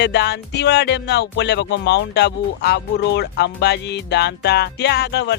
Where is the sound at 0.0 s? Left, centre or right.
Left.